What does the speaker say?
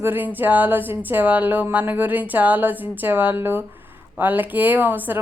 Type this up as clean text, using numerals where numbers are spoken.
గురించి ఆలోచించే వాళ్ళు, మన గురించి ఆలోచించే వాళ్ళు, వాళ్ళకి ఏం అవసరం.